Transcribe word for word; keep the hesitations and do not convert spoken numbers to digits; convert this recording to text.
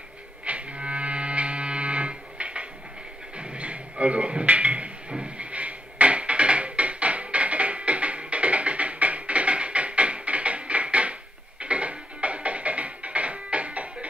Also.